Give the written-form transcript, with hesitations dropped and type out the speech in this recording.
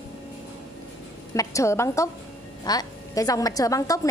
Mặt trời Bangkok. Đấy, cái dòng mặt trời Bangkok.